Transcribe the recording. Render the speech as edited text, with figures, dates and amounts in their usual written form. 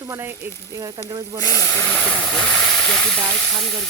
तुम्हाला एखाद्या वेळेस बनवला तर नक्की दाखवेल की आपली डाळ छान.